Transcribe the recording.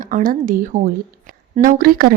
आनंदी होईल. नोकरी.